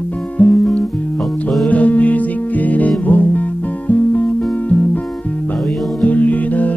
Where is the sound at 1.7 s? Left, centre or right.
Left.